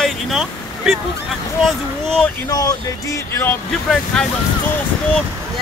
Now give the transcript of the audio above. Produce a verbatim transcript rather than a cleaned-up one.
You know, people across the world, you know, they did, you know, different kinds of sports.